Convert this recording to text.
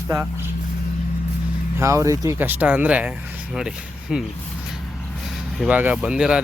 ಯಾವ ರೀತಿ ಕಷ್ಟ ಅಂದರೆ ನೋಡಿ, ಇವಾಗ ಬಂದಿರೋ.